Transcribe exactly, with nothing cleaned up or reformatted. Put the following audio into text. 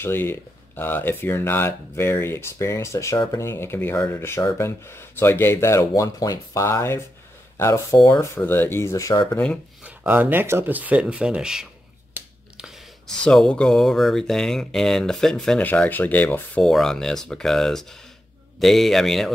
Uh, if you're not very experienced at sharpening, it can be harder to sharpen. So I gave that a one point five out of four for the ease of sharpening. Uh, next up is fit and finish. So we'll go over everything, and the fit and finish, I actually gave a four on this because they, I mean, it was